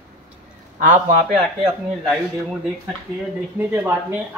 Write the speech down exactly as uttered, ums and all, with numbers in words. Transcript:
आप वहाँ पे आके अपनी लाइव डेमो देख सकते हैं। देखने के बाद में।